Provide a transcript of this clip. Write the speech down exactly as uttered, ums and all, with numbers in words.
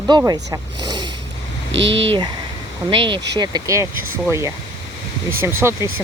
Подобається. І у неї ще таке число є. вісімсот вісімдесят.